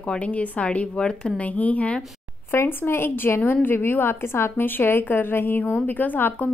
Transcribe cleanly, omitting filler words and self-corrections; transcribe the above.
According ये sari worth नहीं है। फ्रेंड्स, मैं एक जेन्युइन रिव्यू आपके साथ में शेयर कर रही हूँ because आपको।